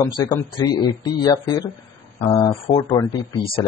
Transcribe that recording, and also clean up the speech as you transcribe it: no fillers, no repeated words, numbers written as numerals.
कम से कम 380 या फिर 420p select.